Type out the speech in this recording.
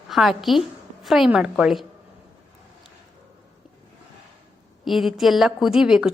ಹಾಕಿ fry ಮಾಡ್ಕೊಳ್ಳಿ. ಈ ರೀತಿ ಎಲ್ಲ ಕುದಿಬೇಕು.